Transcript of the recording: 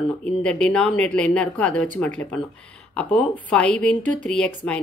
இந்த டினாமினேட்டரில் என்ன இருக்கோ அதை வச்சு மல்டிப்ளை பண்ணணும். அப்போது 5 into 3x.